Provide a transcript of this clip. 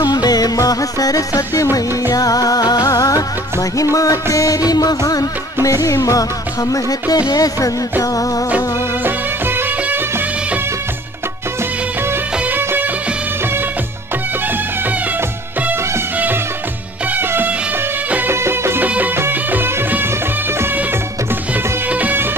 अम्बे महा सरस्वती मैया, महिमा तेरी महान मेरी माँ, हम हैं तेरे संतान।